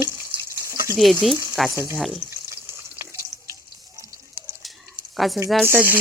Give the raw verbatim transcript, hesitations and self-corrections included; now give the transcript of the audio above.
দিয়ে দিই কাঁচা ঝাল। কাঁচা ঝালটা।